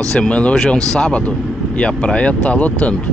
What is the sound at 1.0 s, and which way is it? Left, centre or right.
Speech, left.